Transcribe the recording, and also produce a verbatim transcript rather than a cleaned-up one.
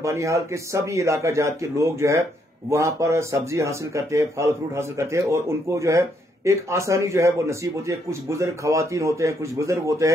बनिहाल के सभी इलाका जात के लोग जो है वहां पर सब्जी हासिल करते हैं, फल फ्रूट हासिल करते हैं और उनको जो है एक आसानी जो है वो नसीब होती है। कुछ बुजुर्ग खवातीन होते हैं, कुछ बुजुर्ग होते हैं।